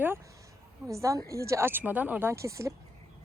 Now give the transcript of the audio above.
O yüzden iyice açmadan oradan kesilip.